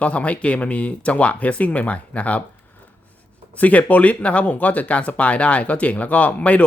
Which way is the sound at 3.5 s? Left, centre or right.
Left.